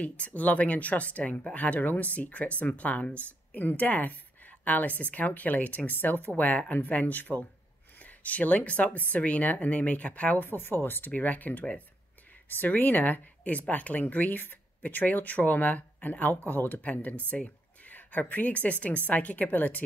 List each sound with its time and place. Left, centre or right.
0.0 s speech: left
11.1 s speech: left
16.8 s a woman's voice: left